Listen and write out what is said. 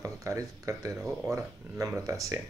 कार्य करते रहो और नम्रता से।